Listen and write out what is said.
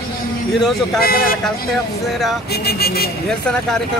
ఈరోజు Kakinada collector office దగ్గర నిరసన కార్యక్రమం.